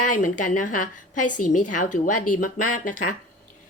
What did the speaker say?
เหมือนกันนะคะไพ่สี่ไม้เท้าถือว่าดีมากๆนะคะ